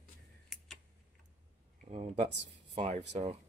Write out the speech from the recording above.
That's 5, so.